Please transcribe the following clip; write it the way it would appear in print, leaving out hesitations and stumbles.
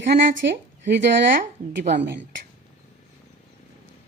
এখানে আছে হৃদয়ালয়া ডিপার্টমেন্ট।